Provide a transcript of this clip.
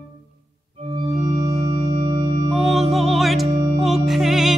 O Lord, open